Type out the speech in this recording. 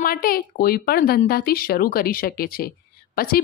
માટે કોઈ પણ ધંધાથી શરૂ કરી શકે છે. પછી.